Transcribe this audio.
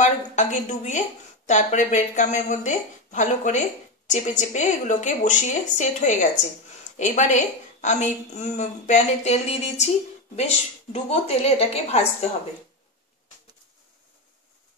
আগে ডুবিয়ে তারপরে ব্রেড ক্রামের মধ্যে ভালো করে চেপে চেপে এগুলোকে বসিয়ে সেট হয়ে গেছে। এইবারে আমি প্যানে তেল দিয়ে দিচ্ছি, বেশ ডুবো তেলে এটাকে ভাজতে হবে।